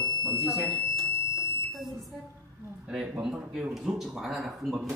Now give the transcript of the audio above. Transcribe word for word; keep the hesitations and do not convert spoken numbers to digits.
Bấm reset. Reset. Ở đây bấm bắt kêu rút chìa khóa ra là không bấm.